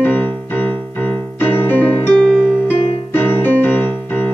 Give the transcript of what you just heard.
(no speech)